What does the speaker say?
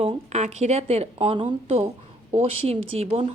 এবং আখিরাতের অনন্ত অসীম জীবন।